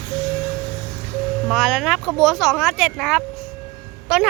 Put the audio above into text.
มาแล้วนะครับขบวน 257 นะครับ ต้น